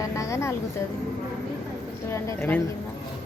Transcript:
అన్నా కానీ అలుగుతుంది. చూడండి ఎట్లా అలిగిందో.